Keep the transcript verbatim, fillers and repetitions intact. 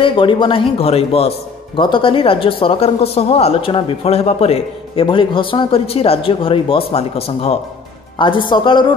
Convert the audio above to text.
ଗଡ଼ିବ ନାହିଁ ଘରୋଇ ବସ୍। ଗତକାଲି ରାଜ୍ୟ ସରକାରଙ୍କ ସହ ଆଲୋଚନା ବିଫଳ ହେବା ପରେ ଏଭଳି ଘୋଷଣା କରିଛି ରାଜ୍ୟ ଘରୋଇ ବସ୍ ମାଲିକ ସଂଘ। ଆଜି ସକାଳରୁ।